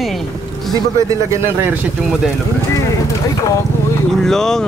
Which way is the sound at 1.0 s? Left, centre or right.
Right.